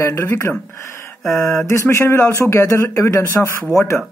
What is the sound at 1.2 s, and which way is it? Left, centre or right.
Mantra, centre.